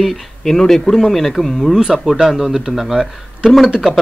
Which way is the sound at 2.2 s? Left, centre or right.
Centre.